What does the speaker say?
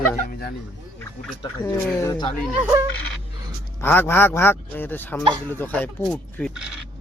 আমি জানি বুটেরটা খাইছি, আমি চালিয়ে নি। ভাগ ভাগ ভাগ, এটা সামনে দিলে তো খায় পুট।